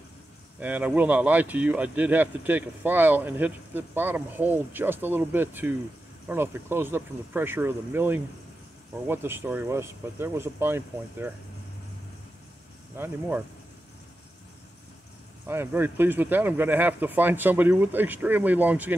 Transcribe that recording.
And I will not lie to you, I did have to take a file and hit the bottom hole just a little bit to, I don't know if it closed up from the pressure of the milling or what the story was, but there was a bind point there. Not anymore. I am very pleased with that. I'm going to have to find somebody with extremely long skinny.